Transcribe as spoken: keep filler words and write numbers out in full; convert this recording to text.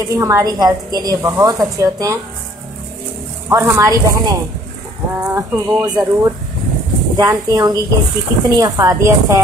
भी हमारी हेल्थ के लिए बहुत अच्छे होते हैं और हमारी बहनें वो ज़रूर जानती होंगी कि इसकी कितनी अफादियत है।